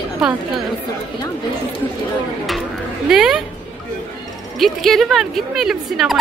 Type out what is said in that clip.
Patlı. Mısırlı falan 540 lira. Ne? Git geri ver, gitmeyelim sinemaya.